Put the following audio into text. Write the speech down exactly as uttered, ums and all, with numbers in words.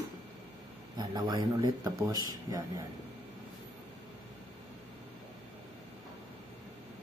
Yan, lawayan ulit. Tapos, yan, yan.